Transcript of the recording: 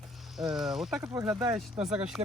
Отак от виглядає на зараз.